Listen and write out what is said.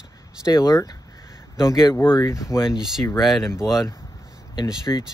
Stay alert. Don't get worried when you see red and blood in the streets.